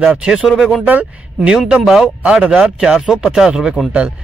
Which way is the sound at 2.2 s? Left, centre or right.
Centre.